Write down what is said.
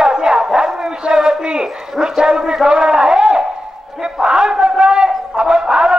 अशी आध्यात्मिक विषयावरती वृक्षारूपी गवळण आहे की पहाड कसं आहे, आपण पहाड.